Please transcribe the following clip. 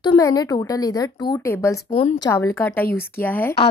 तो मैंने टोटल इधर 2 टेबलस्पून चावल का आटा यूज़ किया है। आप